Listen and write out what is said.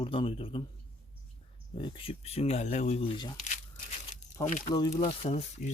Buradan uydurdum. Böyle küçük bir süngerle uygulayacağım. Pamukla uygularsanız.